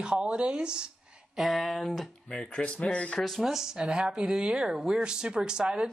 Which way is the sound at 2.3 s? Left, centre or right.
Left.